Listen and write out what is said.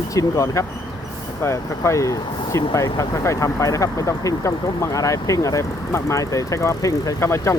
ชินก่อนครับ แล้วก็ค่อยๆชินไปครับค่อยๆทำไปนะครับ ไม่ต้องเพ่งจ้องจ้องมังอะไรเพ่งอะไรมากมายแต่ใช้คำว่าเพ่งใช้คำว่าจ้อง